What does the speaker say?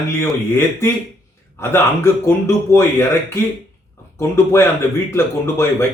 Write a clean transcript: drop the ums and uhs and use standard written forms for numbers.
ஏற்றி அதை அங்கே கொண்டு போய் இறக்கி கொண்டு போய் அந்த வீட்டில் கொண்டு போய்.